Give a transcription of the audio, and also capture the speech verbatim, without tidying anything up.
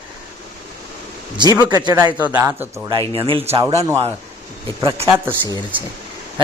જીભ કચડાય તો દાંત તોડાય નહીં. અનિલ ચાવડાનો આ એક પ્રખ્યાત શેર છે.